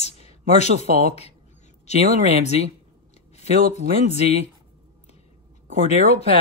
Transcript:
Marshall Faulk, Jalen Ramsey, Phillip Lindsay, Cordarrelle.